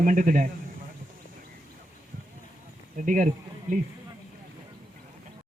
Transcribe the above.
Come to the dais. Reddy garu, please.